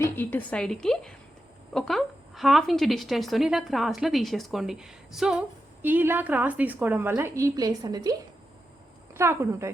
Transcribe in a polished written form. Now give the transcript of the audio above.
ఇటు సైడ్కి ఒక హాఫ్ ఇంచ్ డిస్టెన్స్తో ఇలా క్రాస్లో తీసేసుకోండి. సో ఇలా క్రాస్ తీసుకోవడం వల్ల ఈ ప్లేస్ అనేది రాకుండా ఉంటుంది.